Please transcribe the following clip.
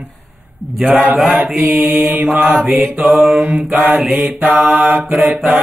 जगतीमवितुं कलिता कृत।